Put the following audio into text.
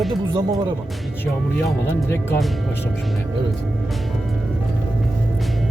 Buzlanma var ama. Hiç yağmur yağmadan direkt kar başlamış buraya. Evet.